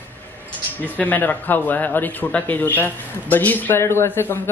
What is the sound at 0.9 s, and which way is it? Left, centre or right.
A man's voice, left.